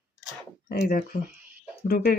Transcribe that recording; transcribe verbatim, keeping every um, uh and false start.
এই দেখো ঢুকে।